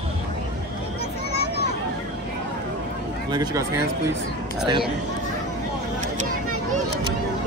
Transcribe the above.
Can I get you guys' hands, please? Oh, yeah.